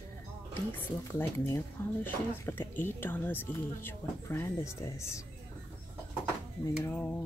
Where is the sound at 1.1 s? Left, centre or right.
Centre.